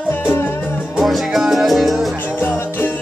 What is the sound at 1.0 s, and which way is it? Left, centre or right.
Salsa music, centre.